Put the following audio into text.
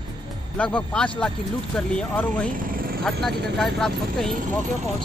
लगभग 5 लाख की लूट कर ली और वहीं घटना की जानकारी प्राप्त होते ही मौके पर पहुंचे।